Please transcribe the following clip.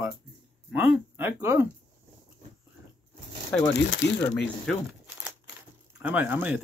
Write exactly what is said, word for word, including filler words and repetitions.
But, well, that's good. Tell you what, these, these are amazing too. I might, I might have to